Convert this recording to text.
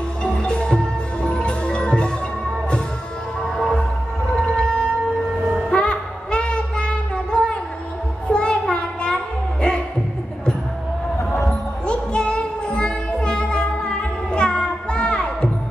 พระแม่ตาหนูด้วยนี่ช่วยพากัน ลิเกเมืองชาละวันกราบไหว้